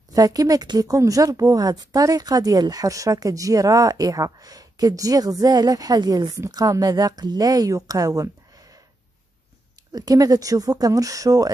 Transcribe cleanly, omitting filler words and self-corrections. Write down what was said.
فكما قلت لكم جربوا هاد الطريقة ديال الحرشه، كتجي رائعة، كتجي غزاله بحال ديال الزنقة، مذاق لا يقاوم. كما كتشوفوا كنرشوا.